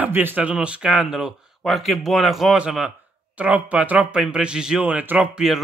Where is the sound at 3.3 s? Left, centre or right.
Right.